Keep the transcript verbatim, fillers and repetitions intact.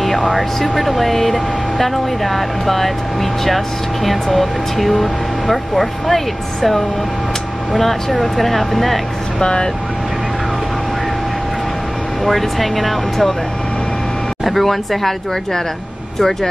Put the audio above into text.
We are super delayed. Not only that, but we just canceled two of our four flights, so we're not sure what's gonna happen next, but we're just hanging out until then. Everyone say hi to Georgetta. Georgetta.